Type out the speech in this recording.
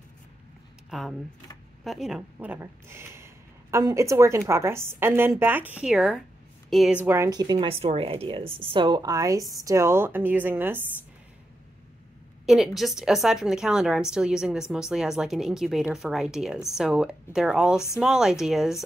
But you know, whatever. It's a work in progress. And then back here is where I'm keeping my story ideas. So I still am using this. In it, just aside from the calendar, I'm still using this mostly as like an incubator for ideas. So they're all small ideas.